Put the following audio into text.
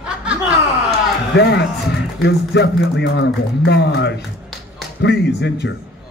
Maj! That is definitely honorable. Maj, please enter.